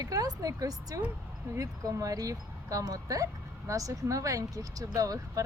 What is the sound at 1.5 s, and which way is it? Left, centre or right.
Speech, right.